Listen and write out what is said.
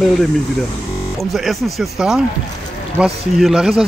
Melde mich wieder. Unser Essen ist jetzt da, was hier Larissa